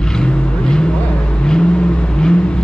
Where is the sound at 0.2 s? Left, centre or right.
Left.